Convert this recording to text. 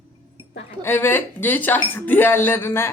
Evet, geç artık diğerlerine.